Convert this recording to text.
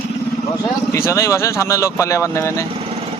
পিছনেই বসেন, সামনে লোক পালে আবার নেবে না।